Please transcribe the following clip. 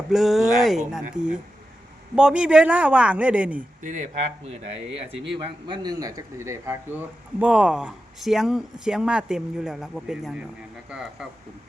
เลย ตุลาคม นั่นทีบ่มีเวลาว่างเลยเด้นี่ สิได้พักมื้อใดอาจสิมีวันหนึ่งน่ะจักสิได้พักอยู่ บ่เสียงมาเต็มอยู่แล้วล่ะบ่เป็นหยังดอก แม่นๆแล้วก็เข้ากลุ่ม